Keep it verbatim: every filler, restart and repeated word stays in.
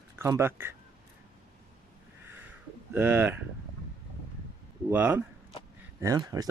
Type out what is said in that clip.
Come back. There. One. And where's